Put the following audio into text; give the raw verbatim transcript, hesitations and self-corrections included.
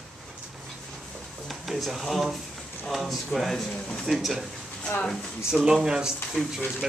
Is a half r squared theta, Ah. so long as theta is